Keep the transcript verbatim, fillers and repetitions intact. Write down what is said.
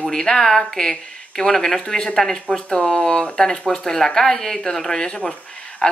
Seguridad, que, que bueno, que no estuviese tan expuesto, tan expuesto en la calle y todo el rollo ese, pues.